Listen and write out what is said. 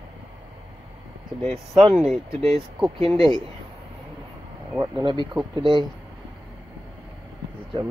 Today's Sunday, today's cooking day. What gonna be cooked today? Is